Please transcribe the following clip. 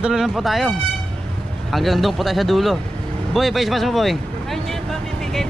Dulo lang po tayo. Hanggang doon po tayo sa dulo. Boy, face mask mo, boy. Kanya pamimigay.